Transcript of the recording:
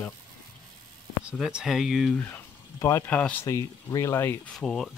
So that's how you bypass the relay for